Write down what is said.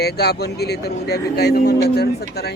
गाभण गेली तर उद्या विकायचं म्हणलं तर 70.